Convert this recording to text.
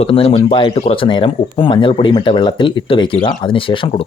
കൊടുക്കുന്നതിന് മുൻപായിട്ട് കുറച്ച് നേരം ഉപ്പും മഞ്ഞൾപ്പൊടിയും ഇട്ട വെള്ളത്തിൽ ഇട്ട് വയ്ക്കുക. അതിനുശേഷം കൊടുക്കുക.